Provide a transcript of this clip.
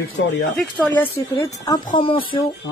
فيكتوريا. فيكتوريا سيكريت en promotion.